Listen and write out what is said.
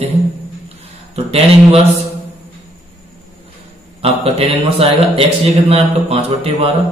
हैं। तो tan inverse आपका टेन इनवर्स आएगा, एक्स ये कितना है आपका 5/12।